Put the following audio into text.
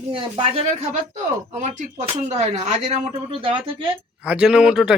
বাজারের খাবার তো আমার ঠিক পছন্দ হয় না, আজেনা মোটামুটি দেওয়া থাকে। আজিনোমোটোটা।